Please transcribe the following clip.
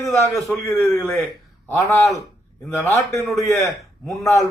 செய்ததாக சொல்கிறீர்களே, ஆனால் இந்த நாட்டினுடைய முன்னாள்